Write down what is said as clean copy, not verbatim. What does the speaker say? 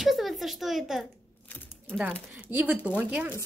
Оказывается, что это? Да. И в итоге.